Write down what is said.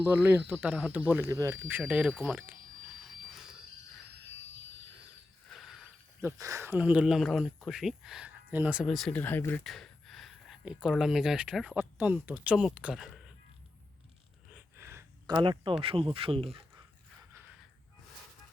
বললেই হয়তো তারা হয়তো বলে দেবে আর কি, বিষয়টা এরকম আর কি। আলহামদুলিল্লাহ আমরা অনেক খুশি যে নাসাবাই সিডের হাইব্রিড এই করলা মেগা স্টার অত্যন্ত চমৎকার, কালারটা অসম্ভব সুন্দর।